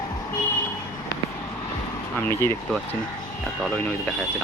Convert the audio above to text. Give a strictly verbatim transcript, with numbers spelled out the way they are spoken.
আমি নিজেই দেখতে পাচ্ছি না, এত আলোয় নয় দেখা যাচ্ছে না।